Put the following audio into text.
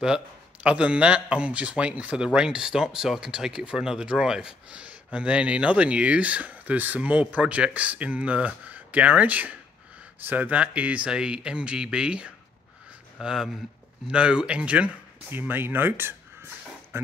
But other than that, I'm just waiting for the rain to stop so I can take it for another drive. And then in other news, there's some more projects in the garage. So that is a MGB, no engine, you may note. And